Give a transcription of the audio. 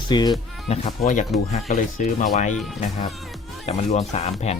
ซื้อนะครับ เพราะว่าอยากดูฮักก็เลยซื้อมาไว้นะครับ แต่มันรวม 3 แผ่น